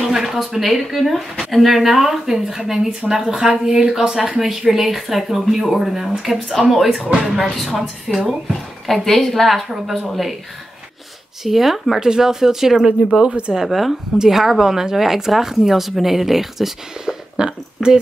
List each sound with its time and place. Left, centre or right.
0.0 s a woman's voice: centre
11.4 s a woman's voice: centre
13.3 s speech: right
13.6 s a woman's voice: centre
17.8 s speech: centre